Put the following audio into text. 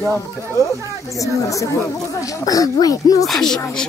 We ntukajije.